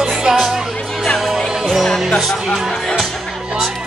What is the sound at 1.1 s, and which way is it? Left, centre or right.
Music, centre.